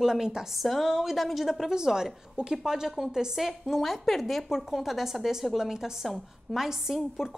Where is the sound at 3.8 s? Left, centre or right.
Centre.